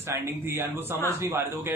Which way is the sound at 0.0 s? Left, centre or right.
Right.